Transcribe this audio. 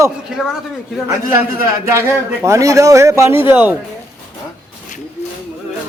পানি দাও হে, পানি দাও।